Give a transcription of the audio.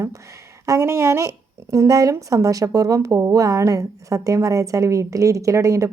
അങ്ങനെ ഞാൻ എന്തായാലും സന്തോഷപൂർവ്വം പോവുകയാണ്. സത്യം പറയാച്ചാൽ വീട്ടിലിരിക്കൽ തുടങ്ങിയിട്ട്.